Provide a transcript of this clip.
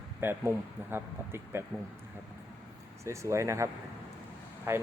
8 มุมนะครับพลาสติก 8 มุมนะครับ สวยๆนะครับ ภาย